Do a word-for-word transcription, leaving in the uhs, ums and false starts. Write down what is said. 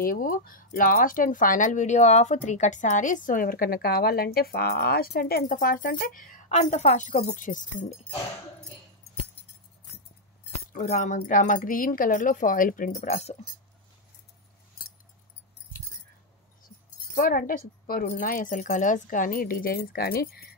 లేవు. Last and final video of three cut sarees. So ఎవరికన్నా కావాలంటే ఫాస్ట్ అంటే ఎంత ఫాస్ట్ అంటే అంత ఫాస్ట్గా బుక్ చేసుకోండి. రామ రామ గ్రీన్ కలర్లో foil print brasso. Super అంటే సూపర్ ఉన్నాయి అసలు కలర్స్ కానీ డిజైన్స్ కానీ.